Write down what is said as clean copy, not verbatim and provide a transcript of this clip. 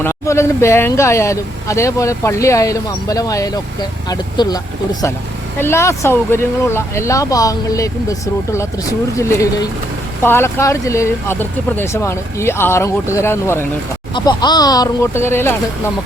അതുപോലെ തന്നെ ബാങ്കായാലും അതേപോലെ പള്ളിയായാലും അമ്പലമായാലും ഒക്കെ അടുത്തുള്ള ഒരു സ്ഥലം. എല്ലാ സൗകര്യങ്ങളുള്ള എല്ലാ ഭാഗങ്ങളിലേക്കും ബസ് റൂട്ടുള്ള തൃശ്ശൂർ ജില്ലയിലെയും പാലക്കാട് ജില്ലയിലെയും അതിർത്തി പ്രദേശമാണ് ഈ ആറങ്കോട്ടുകര എന്ന് പറയുന്നത് കേട്ടോ. അപ്പോൾ ആ ആറങ്കോട്ടുകരയിലാണ് നമുക്ക്